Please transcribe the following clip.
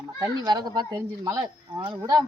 தண்ணி வரதை பார்த்து தெரிஞ்சுது. மழை விடாம.